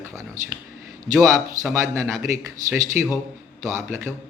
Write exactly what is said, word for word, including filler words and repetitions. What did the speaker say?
લખવાનો છે. જો આપ સમાજના નાગરિક શ્રેષ્ઠી હો તો આપ લખો.